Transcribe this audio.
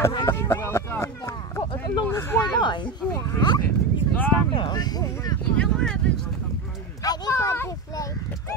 What, along this white line? Yeah. You can stand up. I just want to play.